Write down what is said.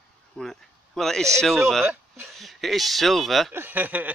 Wasn't it? Well, it is silver. It is silver.